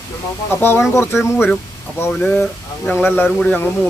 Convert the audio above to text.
അപ്പോൾ അവൻ കുറച്ച് കഴിയുമ്പോൾ വരും. അപ്പോൾ അവന് ഞങ്ങളെല്ലാവരും കൂടി ഞങ്ങൾ